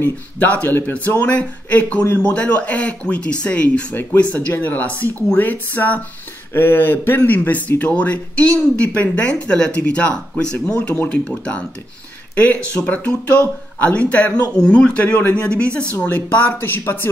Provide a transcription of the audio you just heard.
Dati alle persone e con il modello equity safe, e questa genera la sicurezza per l'investitore indipendente dalle attività. Questo è molto molto importante. E soprattutto all'interno un'ulteriore linea di business sono le partecipazioni.